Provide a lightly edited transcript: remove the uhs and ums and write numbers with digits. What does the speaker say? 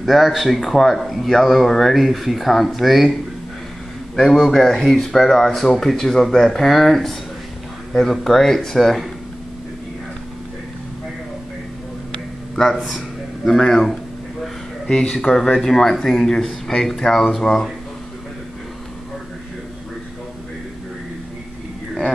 They're actually quite yellow already, if you can't see. They will get heaps better. I saw pictures of their parents. They look great, so that's the male. He's got a Vegemite thing, just paper towel as well.